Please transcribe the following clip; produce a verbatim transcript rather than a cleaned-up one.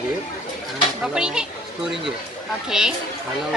Berapa ringgit? Sepuluh ringgit. Okey. Kalau